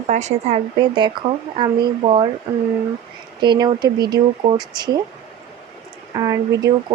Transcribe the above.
পাশে থাকবে। দেখো আমি বর ট্রেনে উঠে ভিডিও করছি, আর ভিডিও।